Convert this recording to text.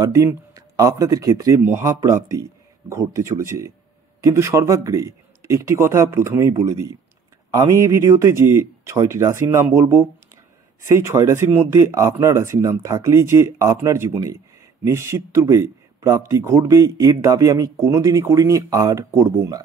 দিন আপনাদের ক্ষেত্রে মহাপ্রাপ্তি ঘটতে চলেছে। কিন্তু সর্বাগ্রে একটি কথা প্রথমেই বলে দিই, আমি এই ভিডিওতে যে 6টি রাশির নাম বলবো, সেই 6 রাশির মধ্যে আপনার রাশির নাম থাকলেই যে আপনার জীবনে নিশ্চিতরূপে প্রাপ্তি ঘটবেই, এর দাবি আমি কোনোদিনই করিনি আর করবও না।